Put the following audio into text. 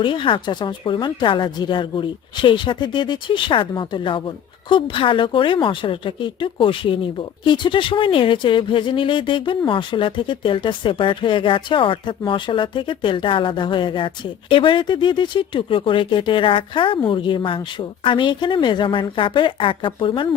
Half চা চামচ পরিমাণ টালা জিরার গুঁড়ি, সেই সাথে দিয়ে দিচ্ছি স্বাদ মতো লবণ। খুব ভালো করে মশলাটাকে একটু কষিয়ে নিব। কিছুটা সময় নেড়ে চেড়ে ভেজে নিলেই দেখবেন মশলা থেকে তেলটা সেপারেট হয়ে গেছে, অর্থাৎ মশলা থেকে তেলটা আলাদা হয়ে গেছে। এবার এতে দিয়ে দিচ্ছি টুকরো করে কেটে রাখা মুরগির মাংস। আমি এখানে মেজারমেন্ট কাপের 1 কাপ পরিমাণ।